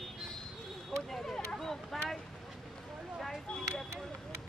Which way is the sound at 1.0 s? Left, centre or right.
Centre.